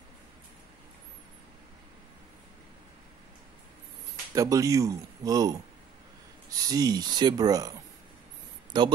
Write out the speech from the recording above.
W, wow. Z, zebra.